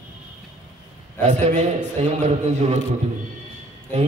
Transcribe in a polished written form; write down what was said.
ऐसे में संयम बरतने की जरूरत होती है। कहीं।